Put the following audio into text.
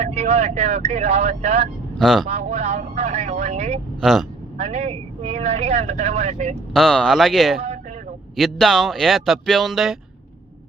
శివ సేవకి రావచ్చా, మాకు కూడా అవకాశం ఇవ్వండి అని ఈయన అడిగాను ధర్మారెడ్డి. అలాగే తెలీదు. ఇద్దాం, ఏ తప్పే ఉంది.